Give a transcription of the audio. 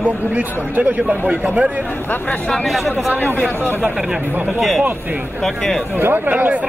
Publiczną. I czego się pan boi? Kamery? Zapraszamy na podwale pod latarniami. Tak jest. Tak jest. Dobra, ale...